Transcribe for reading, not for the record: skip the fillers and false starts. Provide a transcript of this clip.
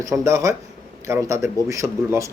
দেওয়া হয়, কারণ তাদের ভবিষ্যৎগুলো নষ্ট।